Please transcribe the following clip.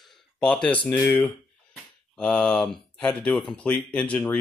Bought this new, had to do a complete engine